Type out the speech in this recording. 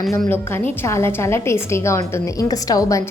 అన్నంలో కానీ చాలా చాలా టేస్టీగా ఉంటుంది. ఇంకా స్టవ్ బంద్.